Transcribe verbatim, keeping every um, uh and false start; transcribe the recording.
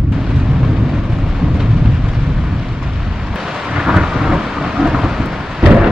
(no speech)